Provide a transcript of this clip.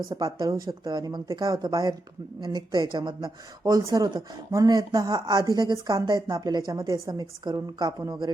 असं पातळ होऊ शकतं आणि मग ते काय होतं, बाहेर निघतं याच्यामधनं, ओलसर होतं. म्हणून येत ना हा आधी लगेच कांदा येत ना आपल्याला याच्यामध्ये असं मिक्स करून कापून वगैरे.